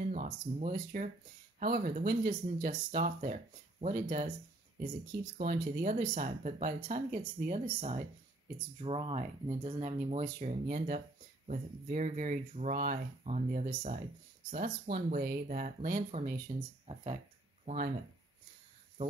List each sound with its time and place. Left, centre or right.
0.0 s speech: right
5.4 s speech: right
17.6 s speech: right